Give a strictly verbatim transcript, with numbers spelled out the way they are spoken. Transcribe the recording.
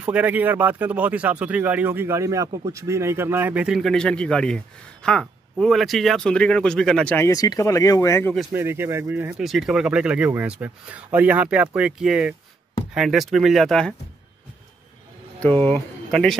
वगैरह की अगर बात करें तो बहुत ही साफ़ सुथरी गाड़ी होगी। गाड़ी में आपको कुछ भी नहीं करना है, बेहतरीन कंडीशन की गाड़ी है। हाँ, वो अलग चीज़ है, आप सुंदरीकरण कुछ भी करना चाहें। ये सीट कवर लगे हुए हैं क्योंकि इसमें देखिए बैग भी है तो ये सीट कवर कपड़े के लगे हुए हैं इस पर। और यहाँ पे आपको एक ये हैंड रेस्ट भी मिल जाता है। तो कंडीशन।